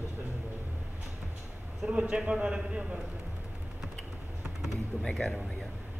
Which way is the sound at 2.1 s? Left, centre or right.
Centre.